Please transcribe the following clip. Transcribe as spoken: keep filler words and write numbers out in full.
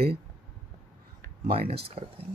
Minus कर देंगे।